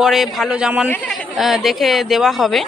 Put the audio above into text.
পরে ভালো জামান দেখে দেওয়া হবে।